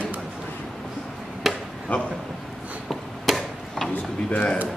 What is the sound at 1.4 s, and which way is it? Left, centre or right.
Chop, centre.